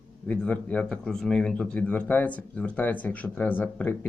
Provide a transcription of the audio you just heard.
Я так розумію, він тут відвертається, підвертається, якщо треба.